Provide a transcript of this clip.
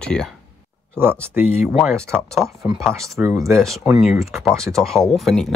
Here. So that's the wires tapped off and passed through this unused capacitor hole for neatness.